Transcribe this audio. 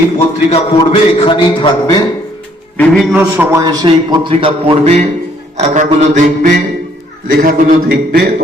এই পত্রিকা পড়বে, এখানেই থাকবে, বিভিন্ন সময় এসে এই পত্রিকা পড়বে, আঁকাগুলো দেখবে, লেখাগুলো দেখবে।